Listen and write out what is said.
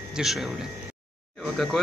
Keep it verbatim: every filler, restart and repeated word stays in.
дешевле. Вот такой.